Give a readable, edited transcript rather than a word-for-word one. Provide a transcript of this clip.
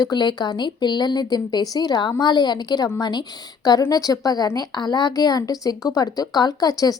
ఎందుకులే కానీ పిల్లల్ని దింపేసి రామాలయానికి రమ్మని కరుణ చెప్పగానే అలాగే అంటూ సిగ్గుపడుతూ కాల్ కట్ చేస్తాడు.